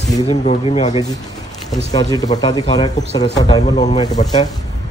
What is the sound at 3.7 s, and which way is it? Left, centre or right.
Speech, left.